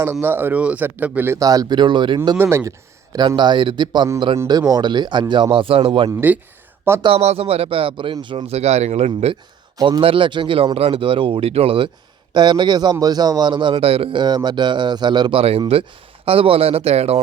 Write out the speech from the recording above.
കാണുന്ന ഒരു സെറ്റപ്പിൽ താല്പര്യമുള്ളവരുണ്ടെന്നുണ്ടെങ്കിൽ 2012 മോഡൽ 5-ാം മാസമാണ് വണ്ടി. 10-ാം മാസം വരെ പേപ്പർ ഇൻഷുറൻസ് കാര്യങ്ങളുണ്ട്. 1.5 ലക്ഷം കിലോമീറ്ററാണ് ഇതുവരെ ഓടിയിട്ടുള്ളത്. ടയറിന്റെ കേസ് 50% എന്നാണ് ടയർ മറ്റേ സെല്ലർ പറയുന്നത്. അതുപോലെ തന്നെ തേർഡ്.